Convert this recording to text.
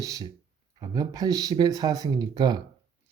80. 그러면 80의 4승이니까.